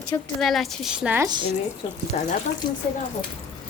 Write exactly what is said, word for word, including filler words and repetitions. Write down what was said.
Çok güzel açmışlar. Evet, çok güzeller. Bak mesela bu.